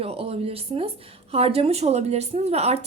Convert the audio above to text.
Olabilirsiniz, harcamış olabilirsiniz ve artık